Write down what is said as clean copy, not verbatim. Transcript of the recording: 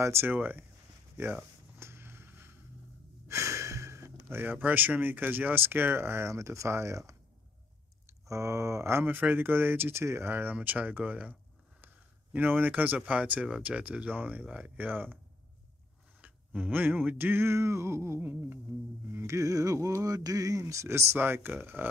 Positive way. Yeah. Are y'all pressuring me because y'all scared? Alright, I'm gonna defy y'all. I'm afraid to go to AGT. Alright, I'm gonna try to go there. You know, when it comes to positive objectives only, like, yeah. When we do get what dreams, it's like a